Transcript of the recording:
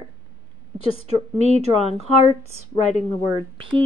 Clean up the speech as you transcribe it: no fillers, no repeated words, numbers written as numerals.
Just me drawing hearts, writing the word